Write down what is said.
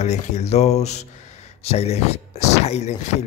Silent Hill 2, Silent Hill.